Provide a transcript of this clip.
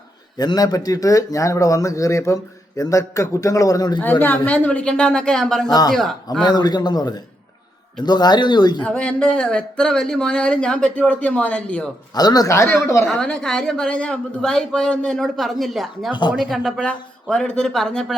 എന്നെ പറ്റിയിട്ട് ഞാനിവിടെ വന്ന് കയറിയപ്പം എന്തൊക്കെ കുറ്റങ്ങൾ പറഞ്ഞുകൊണ്ടിരിക്കുവായിരുന്നു. എന്നെ അമ്മേന്ന് വിളിക്കണ്ടെന്നൊക്കെ ഞാൻ പറഞ്ഞു, സത്യമാ. അമ്മയെന്ന് വിളിക്കണ്ടെന്ന് പറഞ്ഞ് എന്തോ കാര്യം ചോദിക്കും. അവ എന്റെ എത്ര വലിയ മോനായാലും ഞാൻ പെറ്റി വളർത്തിയ മോനല്ലയോ. അതുകൊണ്ട് കാര്യം അങ്ങോട്ട് പറയാം. അവനെ കാര്യം പറയാൻ ഞാൻ ദുബായിൽ പോയൊന്നും എന്നോട് പറഞ്ഞില്ല. ഞാൻ ഫോണിൽ കണ്ടപ്പോഴാ ഓരോരുത്തർ പറഞ്ഞപ്പോഴാ.